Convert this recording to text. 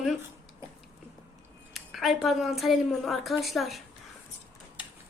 Ay pardon, Antalya limonu arkadaşlar.